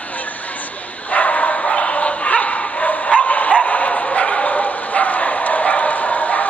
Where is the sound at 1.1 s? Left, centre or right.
Left.